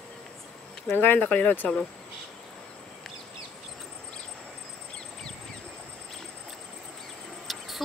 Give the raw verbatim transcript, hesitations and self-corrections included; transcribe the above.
வெங்காயம் தக்காளியெல்லாம் வச்சு சாப்பிடுவோம்.